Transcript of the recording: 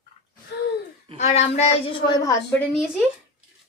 আর আমরা এই যে সবাই ভাত বেড়ে নিয়েছি।